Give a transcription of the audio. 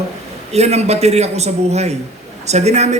Iyan ang baterya ko sa buhay. Sa dinami.